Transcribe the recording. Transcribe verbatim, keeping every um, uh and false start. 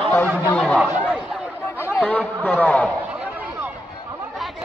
Take the rope.